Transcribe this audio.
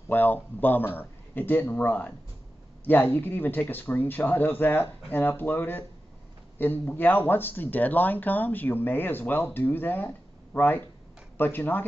Well, bummer, it didn't run. Yeah, you could even take a screenshot of that and upload it. And yeah, once the deadline comes, you may as well do that, right? But you're not